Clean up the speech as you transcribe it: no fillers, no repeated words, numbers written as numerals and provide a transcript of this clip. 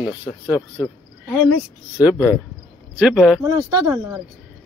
نفسها، سيبها سيبها. اهي مسك. سيبها سيبها. ما أنا هصطادها النهارده.